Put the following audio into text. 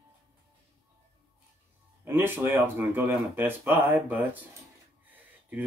Initially, I was going to go down to Best Buy, but due